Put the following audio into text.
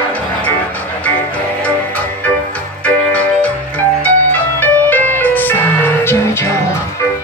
Sa.